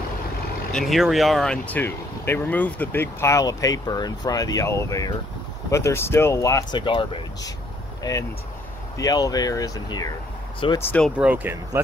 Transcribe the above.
And here we are on 2. They removed the big pile of paper in front of the elevator, but there's still lots of garbage. And the elevator isn't here. So it's still broken.